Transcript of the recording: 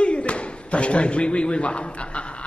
Tâche. Oui, oui, oui, oui.